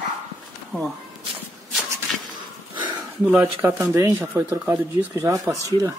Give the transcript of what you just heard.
Ó. Do lado de cá também já foi trocado o disco, já a pastilha.